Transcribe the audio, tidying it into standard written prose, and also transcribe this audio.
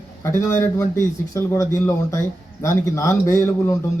కఠినమైనటువంటి శిక్షలు కూడా దీనిలో ఉంటాయి. దానికి నాన్ బెయిలబుల్ ఉంటుంది.